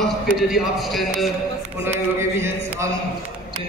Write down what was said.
Macht bitte die Abstände und dann übergebe ich jetzt an den